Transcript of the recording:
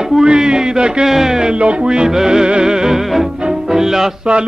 Cuide que lo cuide, la salud.